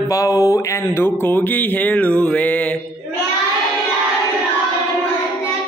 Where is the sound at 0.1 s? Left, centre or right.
Left.